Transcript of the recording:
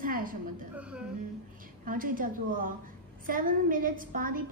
菜什么的。嗯，然后这个叫做 7 Minutes Body。